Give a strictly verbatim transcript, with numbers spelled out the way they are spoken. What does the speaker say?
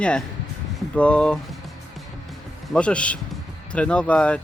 Nie, bo możesz trenować.